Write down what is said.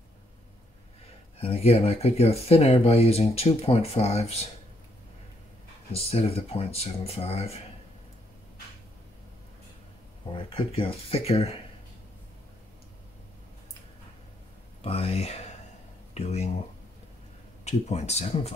And again, I could go thinner by using 2.5s instead of the 0.75, or I could go thicker by doing 2.75.